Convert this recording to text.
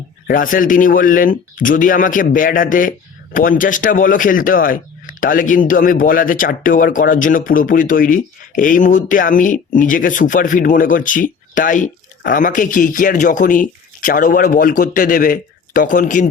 রাসেল তিনি বললেন, যদি আমাকে ব্যাট হাতে 50টা বলও খেলতে হয়, তাহলে কিন্তু আমি বল হাতে 4টে ওভার করার জন্য পুরোপুরি তৈরি। এই মুহূর্তে আমি নিজেকে সুপার ফিট মনে করছি। তাই আমাকে কেকেআর যখনই 4 ওভার বল করতে দেবে, তখন কিন্তু।